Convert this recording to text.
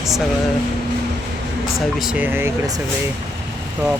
सगळं असा विषय आहे इकडे सगळे टॉप.